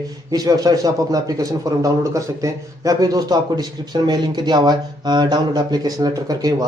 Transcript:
इस वेबसाइट से आप अपना application form download कर सकते हैं, या फिर दोस्तों आपको डिस्क्रिप्शन में लिंक दिया हुआ है download application letter करके, वहाँ।